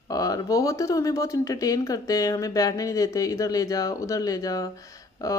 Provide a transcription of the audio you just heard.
और वो होते तो हमें बहुत इंटरटेन करते हैं, हमें बैठने नहीं देते, इधर ले जा उधर ले जा।